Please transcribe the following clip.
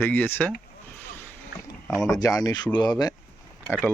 গিয়েছে, আমাদের জার্নি শুরু হবে। একটা।